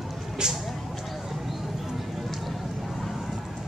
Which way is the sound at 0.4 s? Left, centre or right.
Right.